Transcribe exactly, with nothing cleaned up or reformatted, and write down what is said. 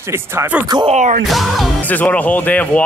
It's time for corn. This is what a whole day of